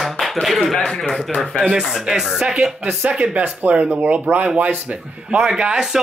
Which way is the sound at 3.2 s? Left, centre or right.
Right.